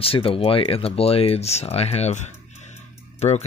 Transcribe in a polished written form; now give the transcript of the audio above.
See the white in the blades. I have broken